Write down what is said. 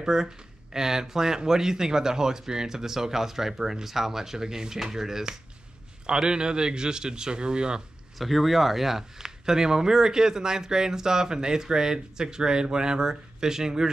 And Plant, what do you think about that whole experience of the SoCal Striper and just how much of a game changer it is? I didn't know they existed, so here we are. So here we are, yeah. I mean, when we were kids in 9th grade and stuff, and 8th grade, 6th grade, whatever, fishing, we were